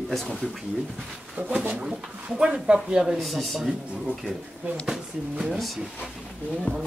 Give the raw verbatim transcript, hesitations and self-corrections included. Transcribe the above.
Est-ce qu'on peut prier? Pourquoi, pourquoi ne pas prier avec les enfants? Si, si, ok. C'est mieux. Merci. Oui, on